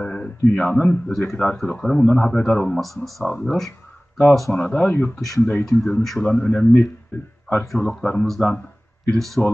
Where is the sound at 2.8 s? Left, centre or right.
Centre.